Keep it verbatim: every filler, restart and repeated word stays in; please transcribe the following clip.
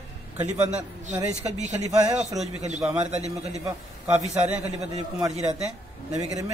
खलीफा नरेश का भी खलीफा है और फिरोज भी खलीफा। हमारे तालीम में खलीफा काफ़ी सारे हैं। खलीफा दिलीप कुमार जी रहते हैं नवी में।